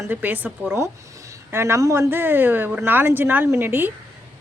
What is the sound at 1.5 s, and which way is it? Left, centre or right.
Speech, right.